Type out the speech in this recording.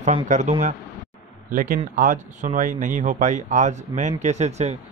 Confirm कर दूंगा। लेकिन आज सुनवाई नहीं हो पाई। आज मेन केसेज से।